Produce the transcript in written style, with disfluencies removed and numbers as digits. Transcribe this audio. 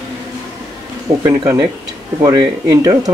Open connect, এরপরে enter অথবা।